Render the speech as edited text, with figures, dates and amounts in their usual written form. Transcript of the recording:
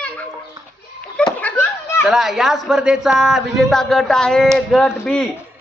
चला, या स्पर्धेचा विजेता गट आहे गट बी.